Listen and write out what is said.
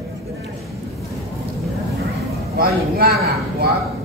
วางอยู่ข้างล่างอ่ะหัว